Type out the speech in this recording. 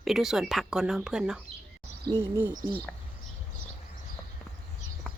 ไปดูสวนผักก่อนเนาะเพื่อนเนาะ นี่นี่นี่